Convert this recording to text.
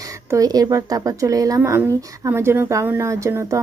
তো এরপর তারপর চলে এলাম আমি আমার জন্য গাউন নেওয়ার জন্য। তো।